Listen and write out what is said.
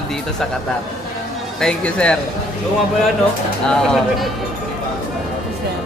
Dito sa Qatar. Thank you, sir. Oo nga pala, no? Oo.